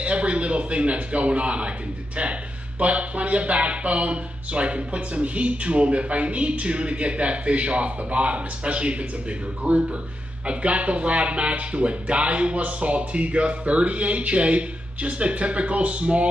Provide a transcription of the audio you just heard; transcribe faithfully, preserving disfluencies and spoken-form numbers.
Every little thing that's going on I can detect. But plenty of backbone so I can put some heat to them if I need to to get that fish off the bottom, especially if it's a bigger grouper. I've got the rod matched to a Daiwa Saltiga thirty H A, just a typical small